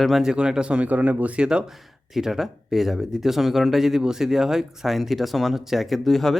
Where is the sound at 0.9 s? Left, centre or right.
Right.